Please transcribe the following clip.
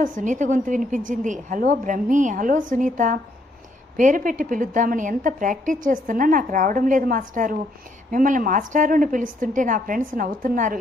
సునీత గొంతు వినిపించింది. Hello Brahmi, hello Sunitha. పేరు పెట్టి పిలుద్దామని ఎంత ప్రాక్టీస్ చేస్తున్నా నాకు రావడం లేదు మాస్టారు. మిమ్మల్ని మాస్టారు అని పిలుస్తుంటే నా ఫ్రెండ్స్ నవ్వుతున్నారు.